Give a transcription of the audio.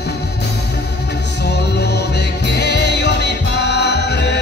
Solo dejé yo a mi padre.